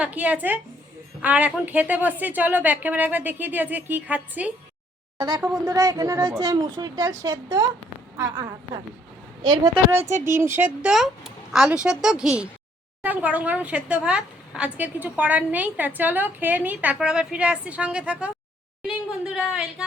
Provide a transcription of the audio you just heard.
বাকি আছে। আর এখন খেতে বসছি, চলো ব্যাক ক্যামেরা একবার দেখিয়ে দিই আজকে কি খাচ্ছি। দেখো বন্ধুরা, এখানে রয়েছে মুসুরির ডাল সেদ্ধ, এর ভেতর রয়েছে ডিম সেদ্ধ, আলু সেদ্ধ, ঘি, গরম গরম সেদ্ধ ভাত। আজকের কিছু করার নেই, তা চলো খেয়ে নিই, তারপর আবার ফিরে আসছি, সঙ্গে থাকো। বন্ধুরা, welcome.